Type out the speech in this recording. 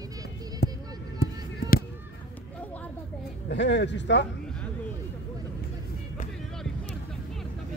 Ci sta.